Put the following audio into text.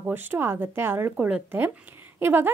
ಆಗುವಷ್ಟು ಆಗುತ್ತೆ, ಅರಳ್ಕೊಳ್ಳುತ್ತೆ. ಇವಾಗ.